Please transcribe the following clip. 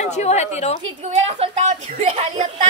El chivo se tiró. Si te hubiera soltado, te hubiera salido.